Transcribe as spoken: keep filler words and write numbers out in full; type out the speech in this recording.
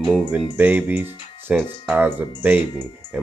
Moving babies since I was a baby. And